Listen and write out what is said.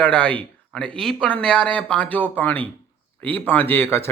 લડાઈ અને ઈ પણ ન્યારે પાંજો પાણી, ઈ પાંજે કચ્છ.